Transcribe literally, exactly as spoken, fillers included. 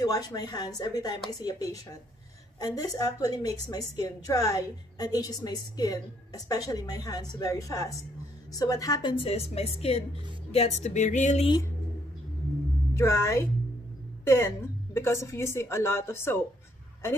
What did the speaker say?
Wash my hands every time I see a patient. And this actually makes my skin dry and ages my skin, especially my hands, very fast. So what happens is my skin gets to be really dry, thin, because of using a lot of soap. And